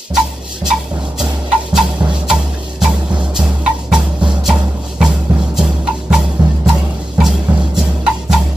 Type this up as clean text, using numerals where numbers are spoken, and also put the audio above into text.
(no speech)